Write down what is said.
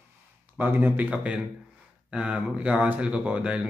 Bago nyo pick upin, ika-cancel ko po dahil.